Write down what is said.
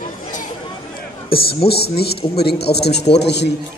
Es muss nicht unbedingt auf dem sportlichen